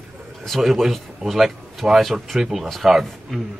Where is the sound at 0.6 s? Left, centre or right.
Centre.